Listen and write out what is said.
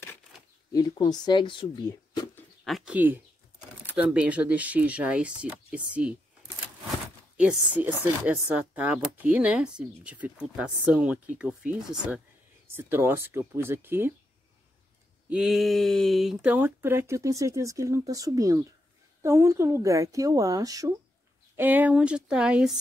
Ele consegue subir. Aqui também já deixei já essa tábua aqui, né? Essa dificultação aqui que eu fiz, esse troço que eu pus aqui. E então, por aqui eu tenho certeza que ele não tá subindo. Então, o único lugar que eu acho é onde tá.